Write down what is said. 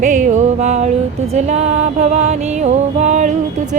ओवाळू तुझला भवानी, ओवाळू तुझ.